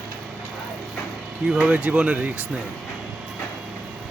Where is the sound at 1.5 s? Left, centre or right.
Right.